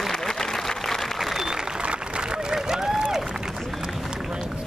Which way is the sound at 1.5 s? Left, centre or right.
Right.